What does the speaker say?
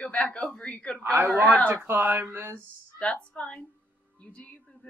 Go back over. You could have gone I want to climb this. That's fine. You do you, boo-boo.